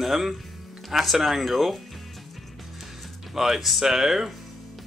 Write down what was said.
Them at an angle, like so.